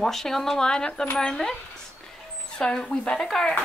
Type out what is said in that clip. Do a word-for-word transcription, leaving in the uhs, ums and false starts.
Washing on the line at the moment, so we better go.